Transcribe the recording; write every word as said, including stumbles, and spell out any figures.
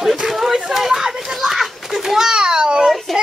Oh, it's alive! It's alive! Wow!